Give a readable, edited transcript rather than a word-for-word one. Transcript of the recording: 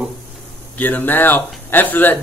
Get them now. After that.